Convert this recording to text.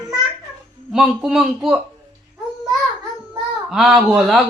मंकू मंकू. हा, गोला.